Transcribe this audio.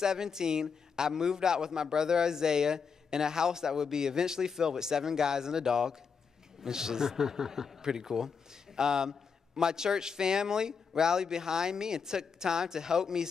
17, I moved out with my brother Isaiah in a house that would be eventually filled with 7 guys and a dog, which is pretty cool. My church family rallied behind me and took time to help me.